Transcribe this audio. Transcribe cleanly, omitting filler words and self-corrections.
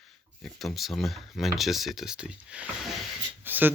Як там саме менше сито стоїть. Все.